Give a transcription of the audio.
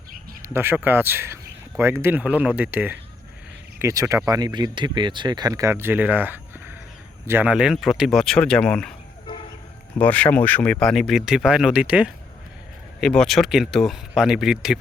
দর্শক, আজ কয়েকদিন হলো নদীতে কিছুটা পানি বৃদ্ধি পেয়েছে। এখানকার জেলেরা জানালেন, প্রতি বছর যেমন বর্ষা মৌসুমে পানি বৃদ্ধি পায় নদীতে, এবছর কিন্তু পানি বৃদ্ধি।